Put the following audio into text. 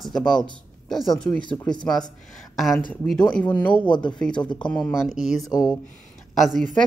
It's about less than 2 weeks to Christmas, and we don't even know what the fate of the common man is, or as the effect.